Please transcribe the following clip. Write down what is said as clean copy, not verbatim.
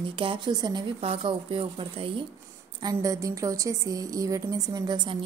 ఈ క్యాప్సూల్స్ అనేవి బాగా ఉపయోగపడతాయి. అండ్ దీంట్లో వచ్చేసి ఈ విటమిన్స్, మినరల్స్ అన్ని.